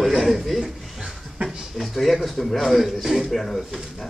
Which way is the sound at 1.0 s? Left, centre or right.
Centre.